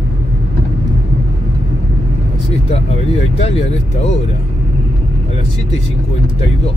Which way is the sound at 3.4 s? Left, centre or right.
Left.